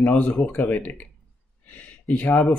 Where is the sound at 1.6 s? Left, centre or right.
Left.